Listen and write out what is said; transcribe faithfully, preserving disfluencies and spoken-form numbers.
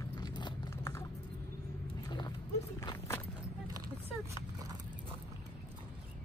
Lucy, let's search.